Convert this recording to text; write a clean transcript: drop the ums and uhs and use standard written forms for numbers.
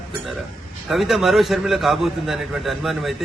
కవిత మరో షర్మిల కాబోతుంది అనేటువంటి అనుమానం అయితే.